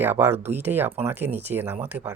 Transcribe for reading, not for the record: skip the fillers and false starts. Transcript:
আবার দুইটাই আপনাকে নিচে নামাতে পারে।